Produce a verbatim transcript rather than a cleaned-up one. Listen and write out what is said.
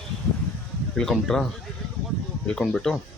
ಇಳ್ಕೊಂಬಿಟ್ರಾ? ಇಳ್ಕೊಂಡ್ಬಿಟ್ಟು.